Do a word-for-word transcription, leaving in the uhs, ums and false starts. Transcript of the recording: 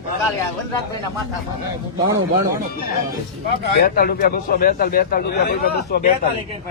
બાણું બાણું. બેતાલીસ રૂપિયા બસો બેતાલીસ બેતાલીસ રૂપિયા બસો બેતાલીસ.